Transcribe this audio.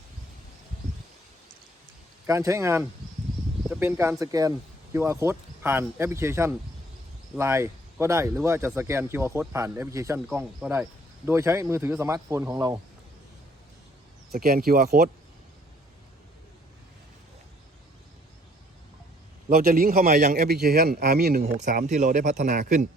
การใช้งาน จะเป็นการสแกน QR code ผ่านแอปพลิเคชัน Line ก็ได้ หรือว่าจะสแกน QR code ผ่านแอปพลิเคชันกล้องก็ได้ โดยใช้มือถือสมาร์ทโฟนของเรา สแกน QR code เราจะลิงก์เข้ามายังแอปพลิเคชัน Army 163 ที่เราได้พัฒนาขึ้น